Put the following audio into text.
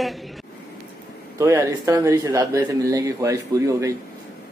तो यार इस तरह मेरी शहजाद भाई से मिलने की ख्वाहिश पूरी हो गई।